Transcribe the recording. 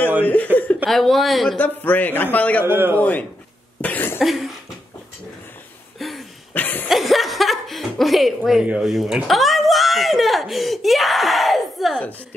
I won. What the frick? I finally got 1 point. Wait. There you go, you win. Oh, I won! Yes! So stupid.